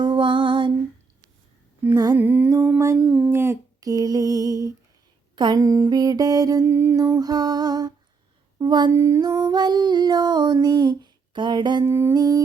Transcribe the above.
നന്നു മഞ്ഞക്കിളി കൺവിടരുന്നു ഹാ, വന്നുവല്ലോ നീ കടന്നീ.